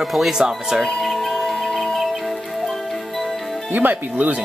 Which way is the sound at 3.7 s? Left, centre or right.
Right.